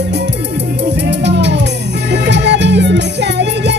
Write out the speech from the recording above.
Cada vez más.